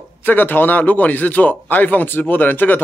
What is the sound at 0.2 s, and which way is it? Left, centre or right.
A man's voice, left.